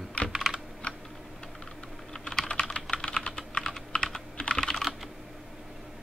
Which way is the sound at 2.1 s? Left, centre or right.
Centre.